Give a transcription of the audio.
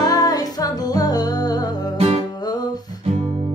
I found love.